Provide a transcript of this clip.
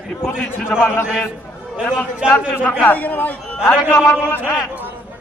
প্রতিষ্ঠিত বাংলাদেশ এবং জাতীয় সরকার। তারেক রহমান বলেছেন।